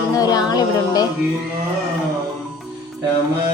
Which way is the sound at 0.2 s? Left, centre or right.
Left.